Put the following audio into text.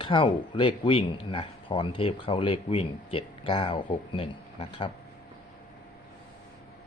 เข้าเลขวิ่งนะพรเทพเข้าเลขวิ่ง7961นะครับ